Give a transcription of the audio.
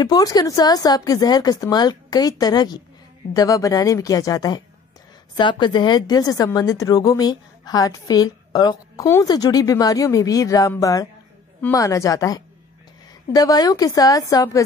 Reports के अनुसार सांप के जहर का इस्तेमाल कई तरह की दवा बनाने में किया जाता है। सांप का जहर दिल से संबंधित रोगों में, हार्ट फेल और खून से जुड़ी बीमारियों में भी रामबाण माना जाता है। दवाइयों के साथ सांप का